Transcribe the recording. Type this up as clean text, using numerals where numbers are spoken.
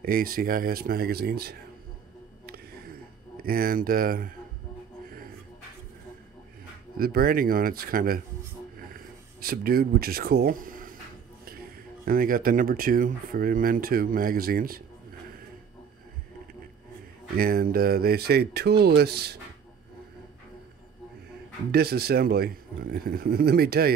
ACIS magazines. And the branding on it's kind of subdued, which is cool. And they got the number 2 for Men 2 magazines. And they say toolless disassembly. Let me tell you.